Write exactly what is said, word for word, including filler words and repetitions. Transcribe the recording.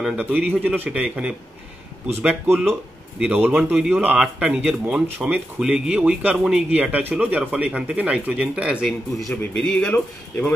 তৈরি হয়েছিল সেটা এখানে পুশব্যাক করলো, দিয়ে ডবল বন্ড তৈরি হলো, আরটা নিজের বন্ড সমেত খুলে গিয়ে ওই কার্বনে গিয়ে অ্যাটাচ হলো, যার ফলে এখান থেকে নাইট্রোজেনটা as N two হিসেবে বেরিয়ে গেল এবং।